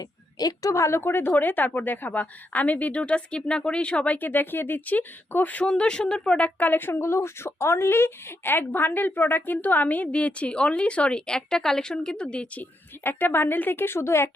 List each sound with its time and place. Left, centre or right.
0.0 s a woman's voice: left
0.7 s speech: left
5.6 s speech: centre
13.0 s a woman's voice: left